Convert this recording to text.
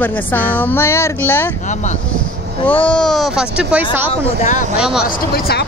பாருங்க, செம்மையா இருக்குல்ல? ஆமா. ஓ, ஃபர்ஸ்ட் போய் சாப்பிடணும். ஆமா, ஃபர்ஸ்ட் போய்.